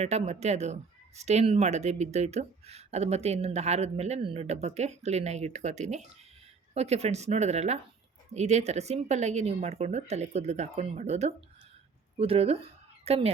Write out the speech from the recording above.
ಮತ್ತು ಅದು ಸ್ಟೇನ್ ಮಾಡೋದೇ ಬಿದ್ದೋಯ್ತು. ಅದು ಮತ್ತು ಇನ್ನೊಂದು ಆರಿದ ಮೇಲೆ ನಾನು ಡಬ್ಬಕ್ಕೆ ಕ್ಲೀನಾಗಿ ಇಟ್ಕೋತೀನಿ. ಓಕೆ ಫ್ರೆಂಡ್ಸ್, ನೋಡಿದ್ರಲ್ಲ, ಇದೇ ಥರ ಸಿಂಪಲ್ಲಾಗಿ ನೀವು ಮಾಡಿಕೊಂಡು ತಲೆ ಕೂದಲಿಗೆ ಹಾಕ್ಕೊಂಡು ಮಾಡೋದು, ಉದುರೋದು ಕಮ್ಮಿ.